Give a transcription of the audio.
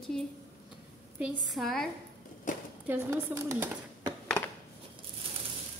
Que pensar que as duas são bonitas.